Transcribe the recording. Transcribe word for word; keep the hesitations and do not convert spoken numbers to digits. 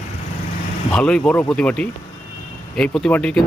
ভালোই বড় প্রতিমাটি। এই প্রতিমাটির কিন্তু।